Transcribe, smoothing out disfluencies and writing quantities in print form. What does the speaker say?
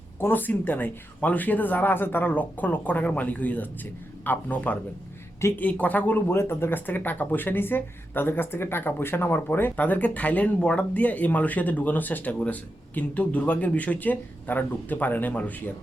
কোনো চিন্তা নাই। মালয়েশিয়াতে যারা আছে তারা লক্ষ লক্ষ টাকার মালিক হয়ে যাচ্ছে, আপনিও পারবেন। ঠিক এই কথাগুলো বলে তাদের কাছ থেকে টাকা পয়সা নিছে। তাদের কাছ থেকে টাকা পয়সা নেওয়ার পরে তাদেরকে থাইল্যান্ড বর্ডার দিয়ে এই মালয়েশিয়াতে ঢুকানোর চেষ্টা করেছে, কিন্তু দুর্ভাগ্যের বিষয় হচ্ছে তারা ঢুকতে পারে না মালয়েশিয়াতে।